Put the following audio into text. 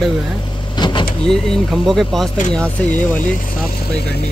हुए हैं, ये इन खंभों के पास तक यहाँ से ये वाली साफ सफाई करनी।